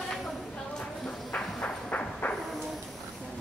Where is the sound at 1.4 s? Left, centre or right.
Left.